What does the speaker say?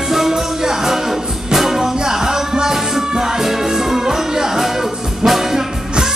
Zolang je huilt, zolang je huilt, blijft ze bij je. Zolang je huilt, mag je.